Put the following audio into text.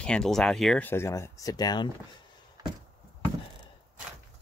Candles out here, so he's gonna sit down.